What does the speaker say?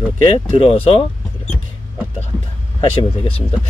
이렇게 들어서 이렇게 왔다 갔다 하시면 되겠습니다.